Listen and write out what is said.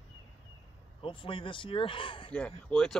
Hopefully this year. Yeah, well, it's a